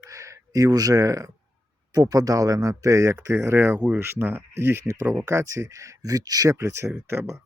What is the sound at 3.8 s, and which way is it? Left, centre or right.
Speech, right.